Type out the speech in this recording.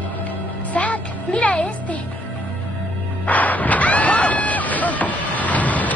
Zack, mira este.